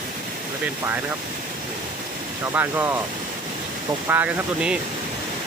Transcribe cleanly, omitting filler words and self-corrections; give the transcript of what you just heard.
บริเวณฝายนะครับ นี่ ชาวบ้านก็ ตกปลากันครับตัวนี้